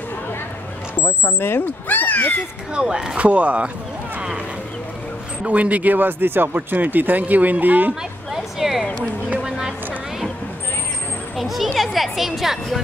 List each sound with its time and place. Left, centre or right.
1.0 s speech: left
2.7 s speech: centre
3.2 s speech: right
5.4 s speech: right
8.3 s a sound: centre
11.3 s speech: centre